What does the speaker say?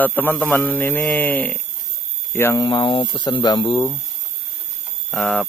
Teman-teman, ini yang mau pesan bambu.